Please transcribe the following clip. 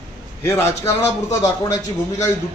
हे राजकारणापुरता दाखवण्याची भूमिका ही.